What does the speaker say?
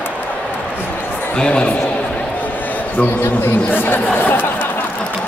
謝れ。どうもすいませんでした。